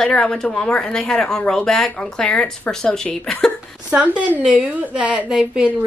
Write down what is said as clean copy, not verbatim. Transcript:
Later I went to Walmart and they had it on rollback on clearance for so cheap. Something new that they've been